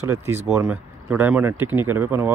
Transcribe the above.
है 30 बोर में, जो diamond and technical weapon.